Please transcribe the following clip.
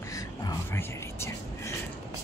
On va y aller, tiens.